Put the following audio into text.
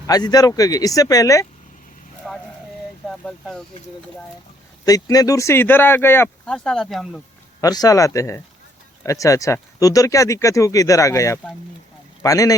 आज इधर रुकेंगे। इससे पहले? पानी से ऐसा बलसाड़ होके धीरे धीरे आए। तो इतने दूर से इधर आ गए आप? हर साल आते हैं हम लोग। हर साल आते हैं। अच्छा, तो उधर क्या दिक्कत है कि इधर आ गए आप? पानी नहीं, पानी। पानी नहीं।